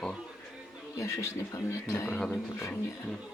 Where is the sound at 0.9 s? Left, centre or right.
Left.